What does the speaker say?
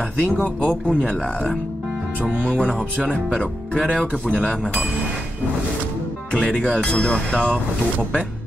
Dingo o puñalada. Son muy buenas opciones, pero creo que puñalada es mejor. Clériga del Sol Devastado, tu OP.